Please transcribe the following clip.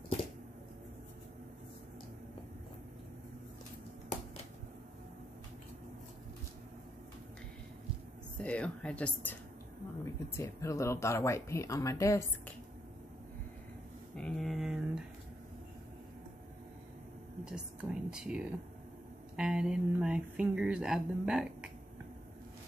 So I just, I don't know if you can see it, put a little dot of white paint on my desk. And I'm just going to add in my fingers, add them back.